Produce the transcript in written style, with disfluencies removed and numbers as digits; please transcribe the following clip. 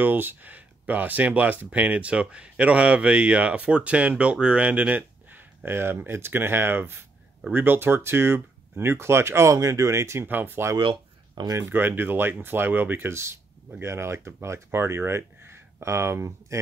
Wheels, sandblasted, painted. So it'll have a 410 built rear end in it. It's going to have a rebuilt torque tube, a new clutch. Oh, I'm going to do an 18-pound flywheel. I'm going to go ahead and do the lightened flywheel because, again, I like the party, right?